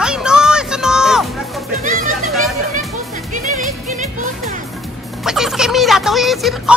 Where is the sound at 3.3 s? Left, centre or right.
Right.